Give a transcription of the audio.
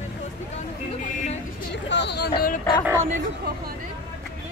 Ոստիկանությունը ոստիկանների խաղաղ պահպանելու փոխարեն։